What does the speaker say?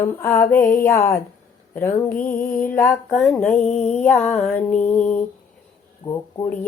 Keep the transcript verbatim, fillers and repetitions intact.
આવે યાદ રંગીલા કનૈયાની. ગોકુળિયા.